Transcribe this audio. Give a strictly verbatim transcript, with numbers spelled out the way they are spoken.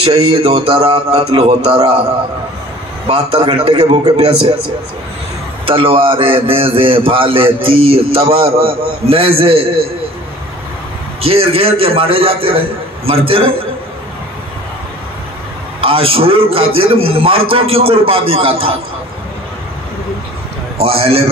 शहीद होता रहा, कत्ल होता रहा, बहत्तर घंटे के भूखे प्यासे, तलवारें, नेज़े, भाले, तीर, तबर, नेज़े घेर घेर के मारे जाते रहे, मरते रहे। आशूर का दिन मर्दों की कुर्बानी का था और अहले।